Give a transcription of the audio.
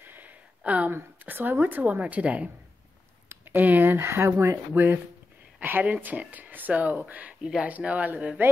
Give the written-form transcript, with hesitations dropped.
So I went to Walmart today, and I went with, I had intent. So you guys know I live in Vegas.